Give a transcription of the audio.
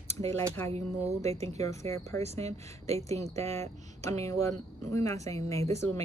They like how you move. They think you're a fair person. They think that, I mean, well, we're not saying they. This is what